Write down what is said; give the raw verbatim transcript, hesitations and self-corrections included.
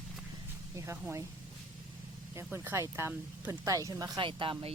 นี่ค่ะหอย เดี๋ยวเพิ่นไข่ตามเพิ่นไต่ขึ้นมาไข่ตามไอ